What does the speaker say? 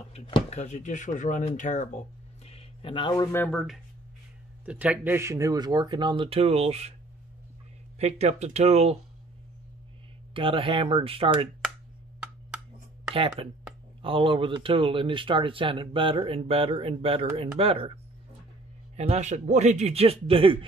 Because it just was running terrible. And I remembered the technician who was working on the tools picked up the tool, got a hammer and started tapping all over the tool, and it started sounding better and better and better and better. And I said, what did you just do?